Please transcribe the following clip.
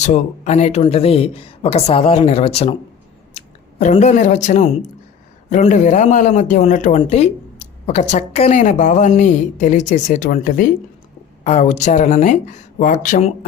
అనేటువంటిది ఒక సాధారణ నిర్వచనం. రెండో నిర్వచనం, రెండు విరామాల మధ్య ఉన్నటువంటి ఒక చక్కనైన భావాన్ని తెలియచేసేటువంటిది ఆ ఉచ్చారణనే వాక్యం.